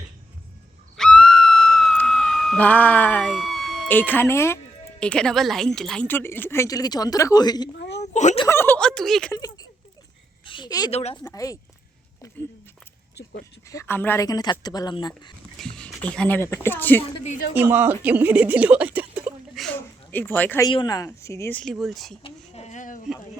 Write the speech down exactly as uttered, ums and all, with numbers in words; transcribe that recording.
ভাই, এখানে এখানে আবার লাইন লাইন চলে লাইন চলে গেছে। অন্তরা কই? অন্তরা, ও তুই এখানে? এই দৌড়াস না, এই চুপ কর, চুপ কর। আমরা আর এখানে থাকতে পারলাম না। এখানে ব্যাপারটা হচ্ছে, ইমা কে মেরে দিল। আচ্ছা তো এই ভয় খাইও না, সিরিয়াসলি বলছি।